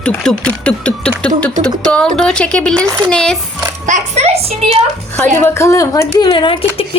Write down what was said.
Tuk tuk tuk tuk tuk tuk tuk tuk tuk doldu. Çekebilirsiniz. Baksana şimdi yok. Hadi bakalım. Hadi merak ettik.